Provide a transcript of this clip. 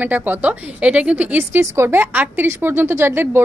এটা কত? এটা কিন্তু স্টিচ করবে 38 পর্যন্ত যাদের।